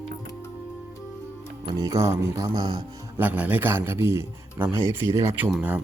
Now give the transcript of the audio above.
วันนี้ก็มีพระมาหลากหลายรายการครับพี่นำให้ FC ได้รับชมนะครับ